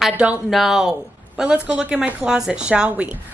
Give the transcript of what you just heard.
I don't know. But let's go look in my closet, shall we?